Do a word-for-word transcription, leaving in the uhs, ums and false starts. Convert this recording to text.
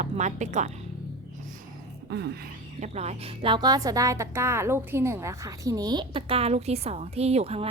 มัดไปก่อน อืมเรียบร้อย เราก็จะได้ตะกร้าลูกที่หนึ่งแล้วค่ะ ทีนี้ตะกร้าลูกที่สองที่อยู่ข้างล่าง